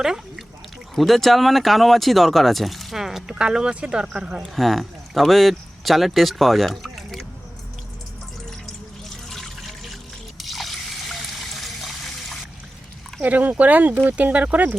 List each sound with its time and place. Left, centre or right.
0.0 s speech: centre
4.5 s speech: centre
9.3 s trickle: centre
13.2 s speech: right